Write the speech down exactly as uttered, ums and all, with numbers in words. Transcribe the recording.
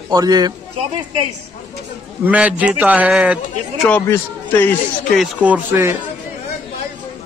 और ये मैच जीता है चौबीस तेईस के स्कोर से।